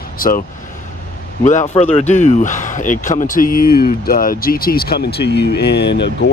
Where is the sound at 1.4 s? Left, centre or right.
Left.